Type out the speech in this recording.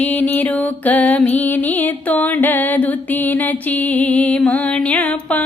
रुक्मिणी तोंड धुतीनची मण्या.